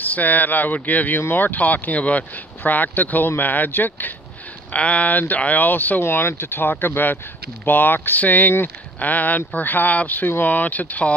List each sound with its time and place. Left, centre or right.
0.1 s speech: left
4.7 s speech: left
6.0 s speech: left